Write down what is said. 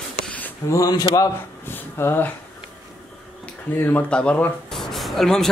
المهم شباب، ننهي المقطع برا. المهم.